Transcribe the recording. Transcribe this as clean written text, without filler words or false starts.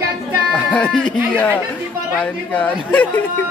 Iya, mainkan.